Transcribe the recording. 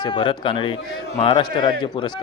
भरत कानडे, महाराष्ट्र राज्य पुरस्कार.